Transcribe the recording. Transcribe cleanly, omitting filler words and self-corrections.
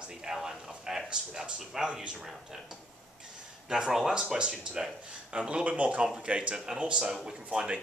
The ln of x with absolute values around it. Now for our last question today, a little bit more complicated, and also we can find a